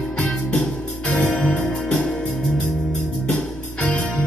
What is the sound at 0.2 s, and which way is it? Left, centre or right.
Music, left.